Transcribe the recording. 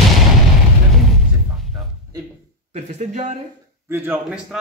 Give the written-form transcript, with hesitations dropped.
Finalmente si è fatta. E per festeggiare vi leggerò un estratto.